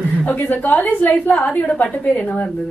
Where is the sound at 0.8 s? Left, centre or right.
Left.